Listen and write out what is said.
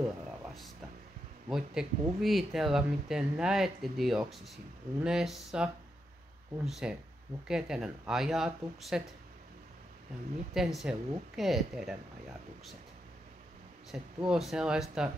Illalla vasta. Voitte kuvitella, miten näette Deoxysin unessa, kun se lukee teidän ajatukset ja miten se lukee teidän ajatukset. Se tuo sellaista.